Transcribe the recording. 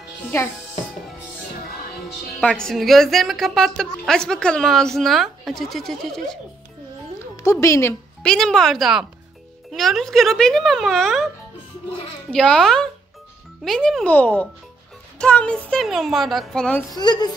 Gel. Bak şimdi gözlerimi kapattım. Aç bakalım ağzına. Aç aç aç aç aç. Bu benim. Benim bardağım. Ya Rüzgar o benim ama. Ya. Benim bu. Tamam istemiyorum bardak falan. Size de.